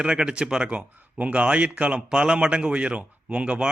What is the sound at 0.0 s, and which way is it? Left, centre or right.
Speech, centre.